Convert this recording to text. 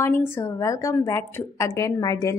Morning, so welcome back to again my daily.